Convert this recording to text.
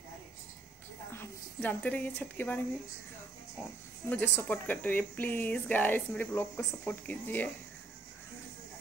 आप जानते रहिए छठ के बारे में और मुझे सपोर्ट करते रहिए। प्लीज़ गाइस, मेरे ब्लॉग को सपोर्ट कीजिए।